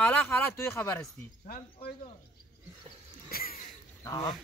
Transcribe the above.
خاله خاله توی خبر هستی.